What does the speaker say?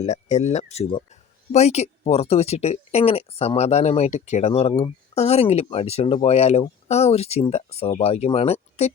എല്ലാം ശുഭം. ബൈക്ക് പുറത്തു വെച്ചിട്ട് എങ്ങനെ സമാധാനമായിട്ട് കിടന്നുറങ്ങും? ആരെങ്കിലും അടിച്ചുകൊണ്ട് പോയാലോ? ആ ഒരു ചിന്ത സ്വാഭാവികമാണ്.